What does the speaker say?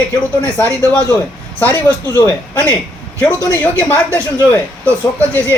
ખેડૂતોને સારી દવા જોવે, સારી વસ્તુ જોવે અને ખેડૂતોને યોગ્ય માર્ગદર્શન જોવે તો ચોક્કસ જે છે.